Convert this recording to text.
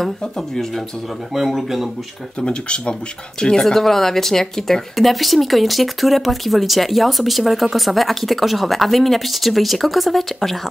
No to już wiem, co zrobię. Moją ulubioną buźkę. To będzie krzywa buźka. Czyli niezadowolona wiecznie jak Kitek. Tak. Napiszcie mi koniecznie, które płatki wolicie. Ja osobiście wolę kokosowe, a Kitek orzechowe. A wy mi napiszcie, czy wolicie kokosowe, czy orzechowe.